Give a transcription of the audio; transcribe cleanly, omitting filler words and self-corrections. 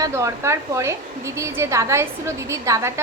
দরকার পড়ে। দিদির যে দাদা এসেছিলো, দিদির দাদাটা।